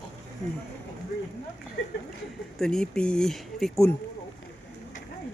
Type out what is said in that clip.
ตัวนี้ปีกุล